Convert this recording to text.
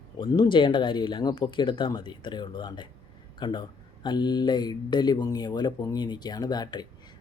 ഒന്നും ചെയ്യേണ്ട കാര്യമില്ല, അങ്ങ് പൊക്കിയെടുത്താൽ മതി, ഇത്രയേ ഉള്ളൂ. ദാണ്ടേ കണ്ടോ, നല്ല ഇഡ്ഡലി പൊങ്ങിയ പോലെ പൊങ്ങി നിൽക്കുകയാണ് ബാറ്ററി.